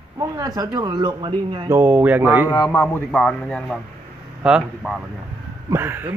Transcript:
Món sở trường là luộc mà đi ngay. Đồ ra nghỉ. Mà mua thịt bò là nha anh Bằng. Hả? Mua thịt bò là nha.